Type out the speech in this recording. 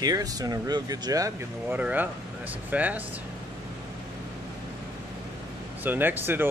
Here, it's doing a real good job getting the water out nice and fast. So next it'll